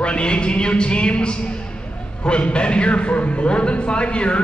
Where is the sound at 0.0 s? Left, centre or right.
Left.